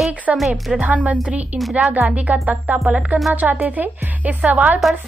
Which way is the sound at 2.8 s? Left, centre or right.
Centre.